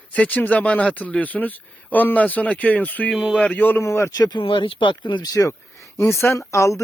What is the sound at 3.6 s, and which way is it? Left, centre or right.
Speech, left.